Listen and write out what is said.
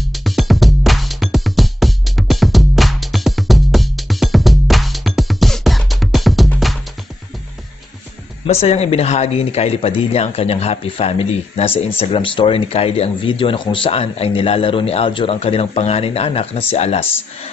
Masayang ibinahagi ni Kylie Padilla ang kanyang happy family. Nasa Instagram story ni Kylie ang video na kung saan ay nilalaro ni Aljur ang kanilang panganay na anak na si Alas.